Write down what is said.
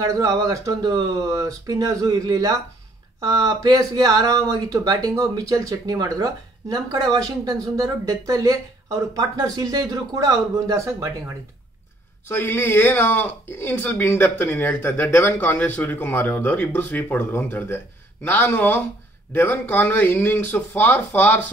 ಆಡಿದ್ರು. ಆವಾಗ ಅಷ್ಟೊಂದು ಸ್ಪಿನ್ನರ್ಸು ಇರಲಿಲ್ಲ. ಪೇಸ್ಗೆ ಆರಾಮಾಗಿತ್ತು ಬ್ಯಾಟಿಂಗು. ಮಿಚೆಲ್ ಚಟ್ನಿ ಮಾಡಿದ್ರು. ನಮ್ಮ ಕಡೆ ವಾಷಿಂಗ್ಟನ್ ಸುಂದರು ಡೆತ್ತಲ್ಲಿ ಅವ್ರ ಪಾರ್ಟ್ನರ್ಸ್ ಇಲ್ಲದೇ ಇದ್ದರೂ ಕೂಡ ಅವ್ರು ಬಿಂದಾಸಾಗಿ ಬ್ಯಾಟಿಂಗ್ ಆಡಿದ್ರು. ಸೊ ಇಲ್ಲಿ ಏನು ಇನ್ ಸ್ವಲ್ಪ ಇನ್ ಡೆಪ್ತ್ ನೀನು ಹೇಳ್ತಾ ಇದ್ದೆ, ಡೆವನ್ ಕಾನ್ವೆ ಸೂರ್ಯಕುಮಾರ್ ಅವ್ರದವ್ರು ಇಬ್ರು ಸ್ವೀಪ್ ಹೊಡೆದ್ರು ಅಂತ ಹೇಳಿದೆ ನಾನು. Devon Conway innings far far.